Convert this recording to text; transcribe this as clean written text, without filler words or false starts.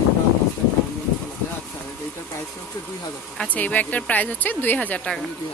আচ্ছা, এইটার প্রাইস হচ্ছে 2000 টাকা। আচ্ছা, এই ব্যাগটার প্রাইস হচ্ছে 2000 টাকা।